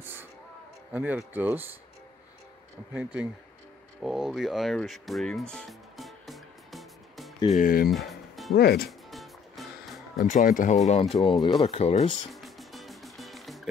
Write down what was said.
And yet it does. I'm painting all the Irish greens in red and trying to hold on to all the other colors.